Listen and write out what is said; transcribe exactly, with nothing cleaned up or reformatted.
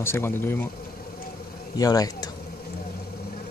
No sé cuánto tuvimos. Y ahora esto.